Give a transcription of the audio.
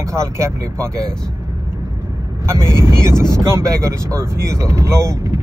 Colin Kaepernick punk ass. I mean, he is a scumbag of this earth. He is a low.